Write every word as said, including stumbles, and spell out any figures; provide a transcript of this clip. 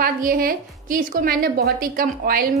बात यह है कि इसको मैंने बहुत ही कम ऑयल।